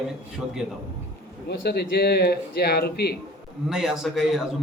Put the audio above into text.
आम्ही शोध घेत आहोत. मग सर, जे जे आरोपी नाही, असं काही अजून.